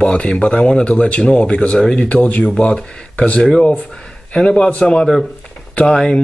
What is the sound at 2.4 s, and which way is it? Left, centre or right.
Speech, centre.